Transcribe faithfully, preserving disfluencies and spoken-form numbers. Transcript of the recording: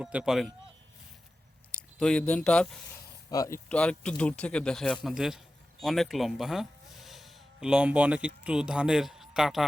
করতে পারেন। তো এই ধানটার একটু আর একটু দূর থেকে দেখাই আপনাদের, অনেক লম্বা, হ্যাঁ লম্বা অনেক, একটু ধানের কাটা।